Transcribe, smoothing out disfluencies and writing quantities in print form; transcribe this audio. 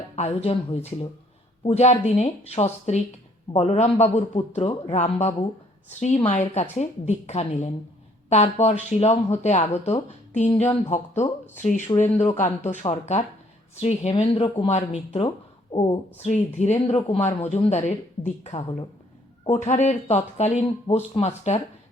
আয়োজন হয়েছিল। পূজার দিনে সস্ত্রীক বলরামবাবুর পুত্র রামবাবু শ্রী মায়ের কাছে দীক্ষা নিলেন। তারপর শিলং হতে আগত তিনজন ভক্ত শ্রী সুরেন্দ্রকান্ত সরকার, শ্রী হেমেন্দ্র কুমার মিত্র ও শ্রী ধীরেন্দ্র কুমার মজুমদারের দীক্ষা হল। কোঠারের তৎকালীন পোস্টমাস্টার।